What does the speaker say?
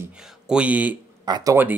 K'o ye a tɔgɔ de.